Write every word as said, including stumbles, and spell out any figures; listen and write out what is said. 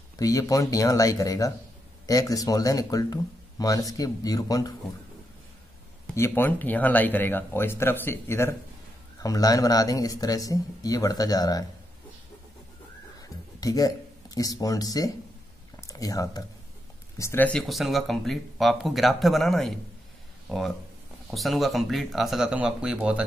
तो ये पॉइंट यहाँ लाई करेगा, x small than equal to minus के zero point four, ये पॉइंट यहाँ लाई करेगा। और इस तरफ से इधर हम लाइन बना देंगे इस तरह से, ये बढ़ता जा रहा है, ठीक है, इस पॉइंट से यहाँ तक। इस तरह से क्वेश्चन हुआ कंप्लीट। और आपको ग्राफ पे बनाना है ये, और क्वेश्चन हुआ कंप्लीट। आशा करता हूँ आपको ये बहुत।